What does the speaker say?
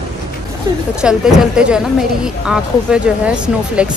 तो चलते चलते जो है ना मेरी आंखों पे जो है स्नोफ्लेक्स।